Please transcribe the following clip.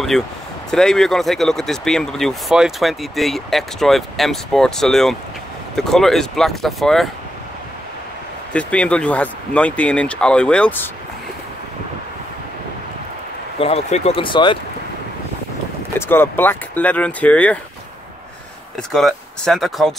Today we are going to take a look at this BMW 520d xDrive M Sport Saloon. The colour is black sapphire. This BMW has 19-inch alloy wheels. Going to have a quick look inside. It's got a black leather interior. It's got a center